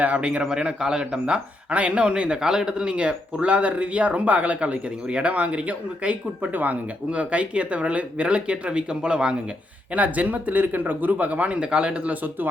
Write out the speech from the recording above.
அப்படிங்கிற மாதிரியான காலகட்டம் தான். ஆனால் என்ன ஒன்று, இந்த காலகட்டத்தில் நீங்கள் பொருளாதார ரீதியாக ரொம்ப அகலக்கால் வைக்காதீங்க. ஒரு இடம் வாங்குறீங்க, உங்கள் கைக்கு உட்பட்டு வாங்குங்க. உங்கள் கைக்கு ஏற்ற விரலுக்கேற்ற வீக்கம் போல் வாங்குங்க. ஏன்னா ஜென்மத்தில் இருக்கின்ற குரு பகவான் இந்த காலகட்டத்தில் சொத்து